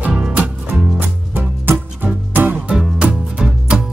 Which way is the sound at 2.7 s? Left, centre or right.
Centre.